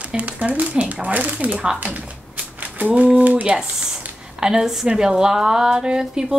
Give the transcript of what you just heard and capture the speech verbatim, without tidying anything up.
And it's gonna be pink. I wonder if it's gonna be hot pink. Ooh, yes. I know this is gonna be a lot of people's